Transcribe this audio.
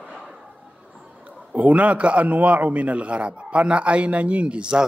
Hunaka anwa'u min algharaba, pana aina nyingi za.